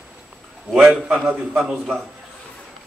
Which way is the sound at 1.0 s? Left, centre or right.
Right.